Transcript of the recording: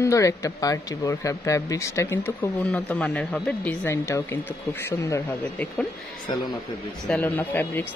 সুন্দর একটা পার্টি বোরখার ফ্যাব্রিক্সটা কিন্তু খুব উন্নত মানের হবে, ডিজাইনটাও কিন্তু খুব সুন্দর হবে। দেখুন, স্যালোনা ফ্যাব্রিক্স।